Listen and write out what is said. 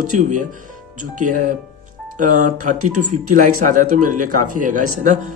सोची हुई है, जो कि है 30 to 50 likes आ जाए तो मेरे लिए काफ़ी है गाइस, है ना।